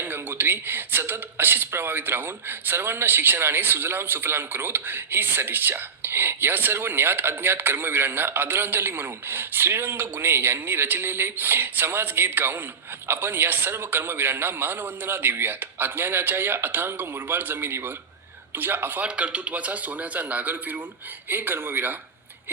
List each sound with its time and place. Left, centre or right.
0.0 s a man's voice: right
19.0 s a man's voice: centre; by 21.9 s right